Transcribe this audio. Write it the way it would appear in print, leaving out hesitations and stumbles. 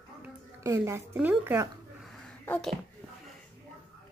And that's the new girl. Okay.